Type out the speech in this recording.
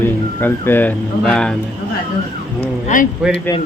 કલ્પેશ ને બા ને હું પૂરી બેન.